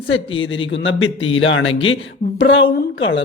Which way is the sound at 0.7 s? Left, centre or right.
Left.